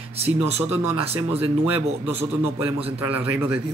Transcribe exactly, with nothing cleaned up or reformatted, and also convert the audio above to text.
Si nosotros no nacemos de nuevo, nosotros no podemos entrar al reino de Dios.